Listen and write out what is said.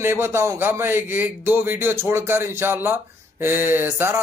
नहीं बताऊंगा मैं, एक दो वीडियो छोड़कर इंशाअल्लाह सारा।